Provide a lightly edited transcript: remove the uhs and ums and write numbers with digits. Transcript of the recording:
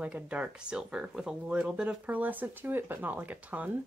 Like a dark silver with a little bit of pearlescent to it, but not like a ton.